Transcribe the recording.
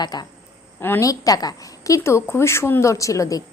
টাকা, অনেক টাকা, কিন্তু খুবই সুন্দর ছিল দেখতে।